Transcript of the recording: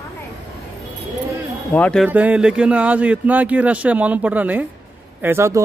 वहाँ ठहरते हैं, लेकिन आज इतना कि रश है मालूम पड़ रहा नहीं। ऐसा तो।